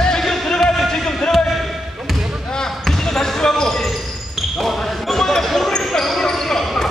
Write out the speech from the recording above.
재경 들어가야지, 재경 들어가야지. 민지도 다시 들어가고. 고르니까, 고르니까.